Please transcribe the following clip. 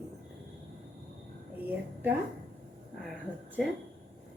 এই একটা, আর হচ্ছে।